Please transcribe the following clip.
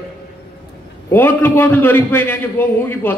కోట్లు కోట్లు దొరికిపోయినాయి అని చెప్పి ఊగిపోతారు.